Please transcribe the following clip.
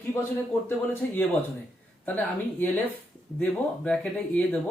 কি বচনে করতে বলেছে? এ বচনে। তাহলে আমি এলএফ দেব, ব্র্যাকেটে এ দেব।